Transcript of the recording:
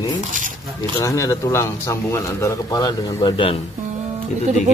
Ini di tengah ini ada tulang sambungan antara kepala dengan badan. Itu.